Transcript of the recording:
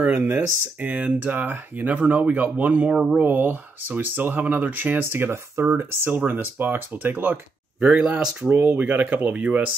In this, and you never know, we got one more roll, so we still have another chance to get a third silver in this box. We'll take a look. Very last roll, we got a couple of U.S.